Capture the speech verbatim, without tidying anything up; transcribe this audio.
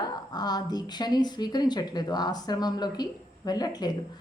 ఆ దీక్షని స్వీకరించట్లేదు, ఆ ఆశ్రమంలోకి వెళ్ళట్లేదు.